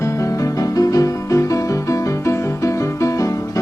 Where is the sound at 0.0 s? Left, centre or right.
Left.